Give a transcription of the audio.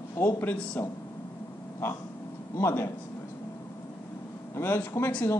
ou predição, tá? Uma delas. Na verdade, como é que vocês vão